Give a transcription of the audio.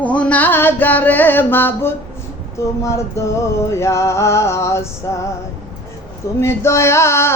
গুনাহগারে মাবুদ তোমার দয়া চাই, তুমি দয়া।